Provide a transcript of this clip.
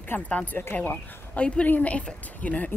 It comes down to, okay, well, are you putting in the effort, you know,